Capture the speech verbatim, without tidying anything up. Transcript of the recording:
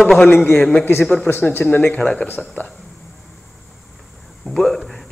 भावलिंगी है, मैं किसी पर प्रश्न चिन्ह नहीं खड़ा कर सकता।